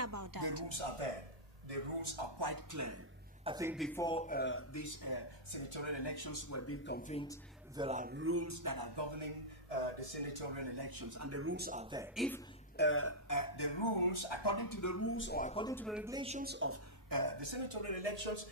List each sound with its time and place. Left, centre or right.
0.0 s a sound: right
1.7 s speech: right
3.4 s speech: centre; by 5.3 s left
5.5 s speech: left; by 7.3 s centre
7.7 s speech: centre; by 9.4 s right
9.7 s speech: right; by 12.4 s centre
12.7 s speech: centre
17.1 s speech: right